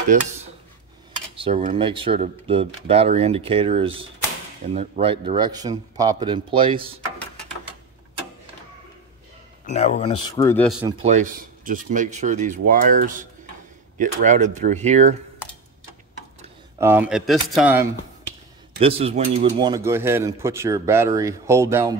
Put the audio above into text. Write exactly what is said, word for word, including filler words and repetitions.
This. So we're gonna make sure the, the battery indicator is in the right direction, pop it in place. Now we're gonna screw this in place. Just make sure these wires get routed through here. Um, at this time, this is when you would wanna go ahead and put your battery hold down.